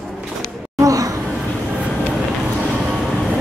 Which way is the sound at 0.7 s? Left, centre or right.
Right.